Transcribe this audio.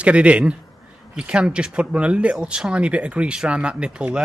Get it in. You can just run a little tiny bit of grease around that nipple there.